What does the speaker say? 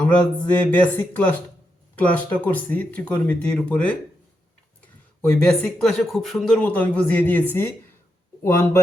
আমরা যে বেসিক ক্লাসটা করছি ত্রিকোণমিতির উপরে, ওই বেসিক ক্লাসে খুব সুন্দর মতো আমি বুঝিয়ে দিয়েছি 1 বাই।